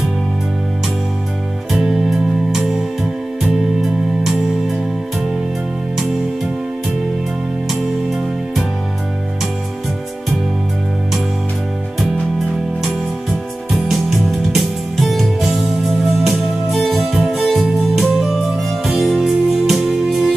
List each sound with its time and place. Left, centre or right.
1.7 s music: centre
8.1 s music: centre
12.8 s music: centre